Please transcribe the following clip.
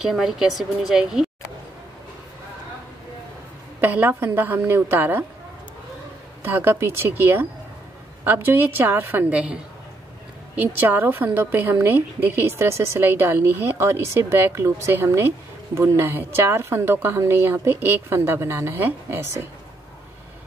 हमारी कैसे बुनी जाएगी। पहला फंदा हमने उतारा, धागा पीछे किया। अब जो ये चार फंदे हैं, इन चारों फंदों पे हमने देखिए इस तरह से सिलाई डालनी है और इसे बैक लूप से हमने बुनना है। चार फंदों का हमने यहाँ पे एक फंदा बनाना है ऐसे।